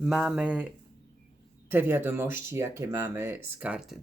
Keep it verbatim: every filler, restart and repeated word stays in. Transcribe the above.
Mamy te wiadomości, jakie mamy z kart.